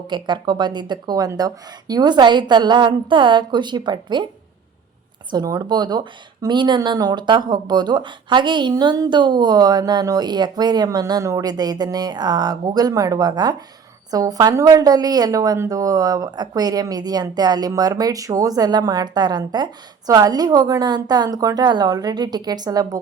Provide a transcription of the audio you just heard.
Okay, ಕರ್ಕೊಬಂದಿದ್ದಕ್ಕೂ ಒಂದು use ಆಯಿತಲ್ಲ ಅಂತ ಖುಷಿ ಪಟ್ವಿ. ಸೊ ನೋಡ್ಬೋದು, ಮೀನನ್ನು ನೋಡ್ತಾ ಹೋಗ್ಬೋದು. ಹಾಗೆ ಇನ್ನೊಂದು ನಾನು ಈ ಅಕ್ವೇರಿಯಮನ್ನು ನೋಡಿದ್ದೆ ಇದನ್ನೇ ಗೂಗಲ್ ಮಾಡುವಾಗ. ಸೊ ಫನ್ ವರ್ಲ್ಡಲ್ಲಿ ಎಲ್ಲೋ ಒಂದು ಅಕ್ವೇರಿಯಂ ಇದೆಯಂತೆ, ಅಲ್ಲಿ ಮರ್ಮೇಡ್ ಶೋಸ್ ಎಲ್ಲ ಮಾಡ್ತಾರಂತೆ. ಸೊ ಅಲ್ಲಿ ಹೋಗೋಣ ಅಂತ ಅಂದ್ಕೊಂಡ್ರೆ ಅಲ್ಲಿ ಆಲ್ರೆಡಿ ಟಿಕೆಟ್ಸ್ ಎಲ್ಲ ಬುಕ್.